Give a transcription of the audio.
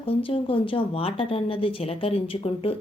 కొంచెం కొంచెం వాటర్ అన్నది చిలకరించుకుంటూ.